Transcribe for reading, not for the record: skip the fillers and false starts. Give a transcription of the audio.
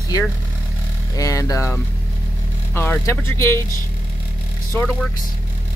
Here, and our temperature gauge sort of works.